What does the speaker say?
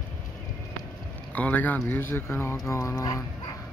Oh, they got music and all going on.